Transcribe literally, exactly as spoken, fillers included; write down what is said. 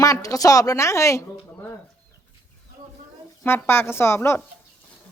มัดกระสอบแล้วนะเฮ้ย มัดปากกระสอบรถ